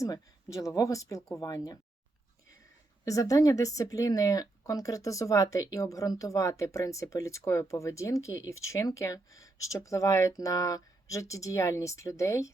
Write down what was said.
Ділового спілкування. Завдання дисципліни – конкретизувати і обґрунтувати принципи людської поведінки і вчинки, що впливають на життєдіяльність людей.